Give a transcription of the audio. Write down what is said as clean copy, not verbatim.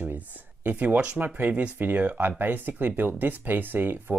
If you watched my previous video, I basically built this PC for